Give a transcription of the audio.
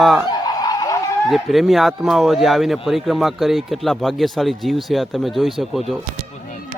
જે પ્રેમી આત્માઓ જે આવીને પરિક્રમા કરી, કેટલા ભાગ્યશાળી જીવ છે આ તમે જોઈ શકો છો.